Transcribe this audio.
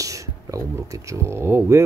라고 물었겠죠. 왜?